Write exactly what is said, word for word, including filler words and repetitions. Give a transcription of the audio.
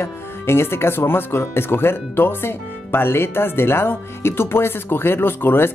En este caso vamos a escoger doce paletas de helado y tú puedes escoger los colores.